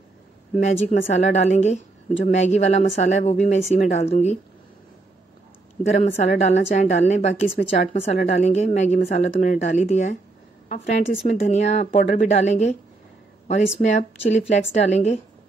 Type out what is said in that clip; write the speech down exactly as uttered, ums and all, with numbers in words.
Magic मसाला डालेंगे, जो Maggi वाला मसाला है वो भी मैं इसी में डाल दूंगी। गरम मसाला डालना चाहें डाल लें, बाकी इसमें चाट मसाला डालेंगे। मैगी मसाला तो मैंने डाल ही दिया है। हाँ फ्रेंड्स, इसमें धनिया पाउडर भी डालेंगे और इसमें अब चिली फ्लेक्स डालेंगे।